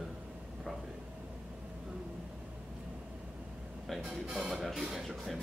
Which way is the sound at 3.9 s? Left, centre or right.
Centre.